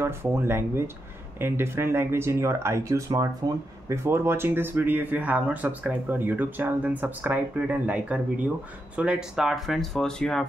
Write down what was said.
Your phone language in different language in your iQOO smartphone. Before watching this video, if you have not subscribed to our YouTube channel, then subscribe to it and like our video. So let's start, friends. First you have